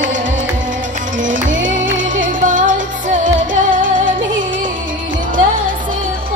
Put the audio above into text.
يا ليل بعد سلامي للناس.